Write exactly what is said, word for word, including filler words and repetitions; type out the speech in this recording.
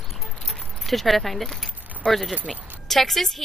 To try to find it? Or is it just me? Texas Heat.